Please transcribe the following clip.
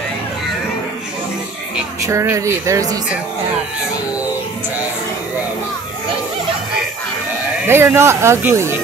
Trinity, there's you some cats. They are not ugly.